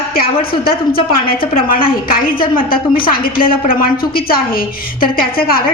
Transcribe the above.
त्यावर सुद्धा तुमचं पाण्याचं प्रमाण आहे. काही जर म्हणता तुम्ही सांगितलेलं प्रमाण चुकीचं आहे, तर त्याचं कारण.